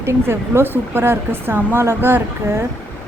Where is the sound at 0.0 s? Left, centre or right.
Right.